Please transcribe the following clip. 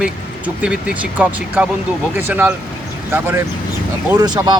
চুক্তিভিত্তিক শিক্ষক, শিক্ষাবন্ধু, ভোকেশনাল, তারপরে পৌরসভা।